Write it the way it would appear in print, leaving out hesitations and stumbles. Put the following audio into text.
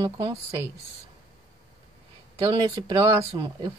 Com 6. Então, nesse próximo, eu